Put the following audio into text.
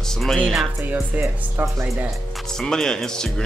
Clean after yourself, stuff like that. Somebody on Instagram.